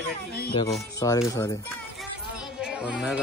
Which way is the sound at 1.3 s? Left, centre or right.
Centre.